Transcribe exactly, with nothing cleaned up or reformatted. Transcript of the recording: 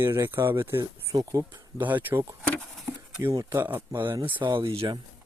Rekabete sokup daha çok yumurta atmalarını sağlayacağım.